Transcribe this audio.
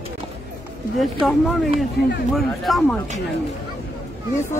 Դե սահմանը ես ինչ որ սահման չունեմ ես։ Ես։